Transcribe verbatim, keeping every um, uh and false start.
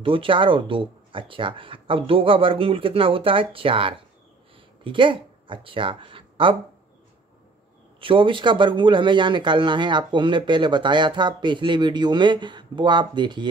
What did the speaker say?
दो चार और दो। अच्छा, अब दो का वर्गमूल कितना होता है? चार, ठीक है। अच्छा, अब चौबीस का वर्गमूल हमें यहाँ निकालना है, आपको हमने पहले बताया था पिछले वीडियो में, वो आप देखिए।